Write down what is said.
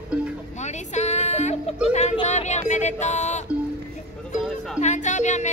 森さん、誕生日おめでとう。誕生日おめ。